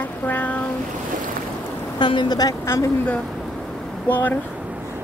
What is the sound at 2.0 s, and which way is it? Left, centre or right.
Speech, left.